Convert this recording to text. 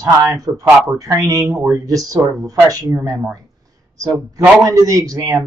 Time for proper training, or you're just sort of refreshing your memory. So go into the exam.